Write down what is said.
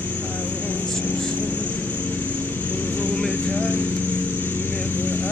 I want you so. Hold me tight, never.